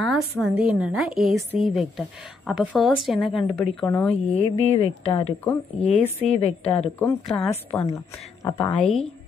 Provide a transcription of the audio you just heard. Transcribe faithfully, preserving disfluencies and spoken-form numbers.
Cross வந்து என்னென்னா AC vector. அப்போ ஃபர்ஸ்ட் என்ன கண்டுபிடிக்கணும்? ஏபி வெக்டாருக்கும் ஏசி வெக்டாருக்கும் கிராஸ் பண்ணலாம். அப்போ ஐ.